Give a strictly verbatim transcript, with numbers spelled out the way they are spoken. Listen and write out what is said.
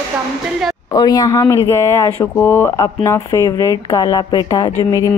काम चल जाता। और यहाँ मिल गया है आशु को अपना फेवरेट काला पेठा, जो मेरी।